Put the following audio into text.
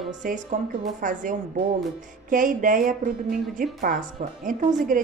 Vocês como que eu vou fazer um bolo, que é a ideia para o domingo de Páscoa. Então os ingredientes.